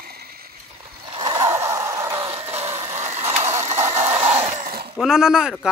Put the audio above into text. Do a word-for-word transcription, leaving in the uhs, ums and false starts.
Oh, no, no, no.